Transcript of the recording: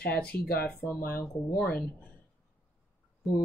Hats he got from my Uncle Warren, who